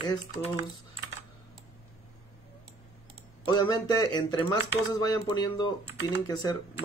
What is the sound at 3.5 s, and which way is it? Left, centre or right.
Speech, centre.